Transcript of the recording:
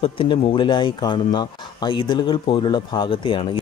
പുഷ്പത്തിന്റെ മുകളിലായി കാണുന്ന ആ ഇതളുകൾ പോലുള്ള ഭാഗത്തെയാണ്.